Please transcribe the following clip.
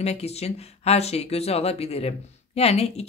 için her şeyi göze alabilirim. Yəni.